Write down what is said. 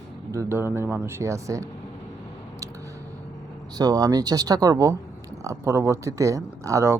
দু ধরনের মানুষই আছে। সো আমি চেষ্টা করব পরবর্তীতে আরও।